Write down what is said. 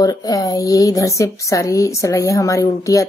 और ये इधर से सारी सिलाइयां हमारी उल्टी आती।